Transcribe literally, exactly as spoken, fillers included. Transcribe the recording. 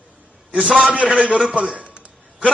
இஸ்லாமியர்களை வெறுப்பது.